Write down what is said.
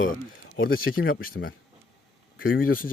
Orada çekim yapmıştım ben. Köyün videosunu.